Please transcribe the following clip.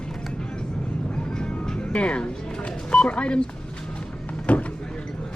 And for items.